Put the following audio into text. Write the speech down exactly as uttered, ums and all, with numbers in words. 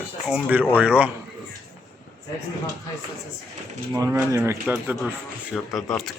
on bir euro. Normal yemeklerde bu fiyatlarda artık.